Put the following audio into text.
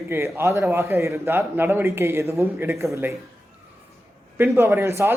ஆதரவாக இருந்தார். நடவடிக்கை எதுவும் எடுக்கவில்லை. பின்பு அவர்கள் சாலை.